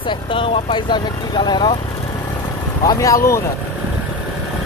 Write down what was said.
Sertão, a paisagem aqui, galera, ó. Ó a minha aluna.